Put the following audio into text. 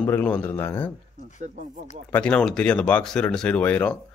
நண்பர்களும் வந்திருந்தாங்க. பார்த்தீங்கன்னா உங்களுக்கு தெரியும், அந்த பாக்ஸு ரெண்டு சைடு உயரம்.